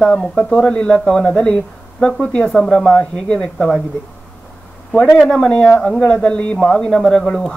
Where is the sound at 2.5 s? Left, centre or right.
Centre.